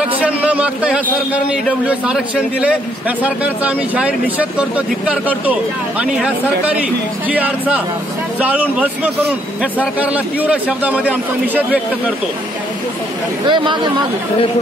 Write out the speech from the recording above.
आरक्षण न मागता ह्या सरकारने EWS आरक्षण दिले. ह्या सरकारचा आम्ही जाहीर निषेध करतो, धिक्कार करतो आणि ह्या सरकारी GRचा जाळून भस्म करून ह्या सरकारला तीव्र शब्दामध्ये आमचा निषेध व्यक्त करतो. मागे मागे.